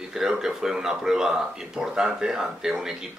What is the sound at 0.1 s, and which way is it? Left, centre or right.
A man's voice, centre.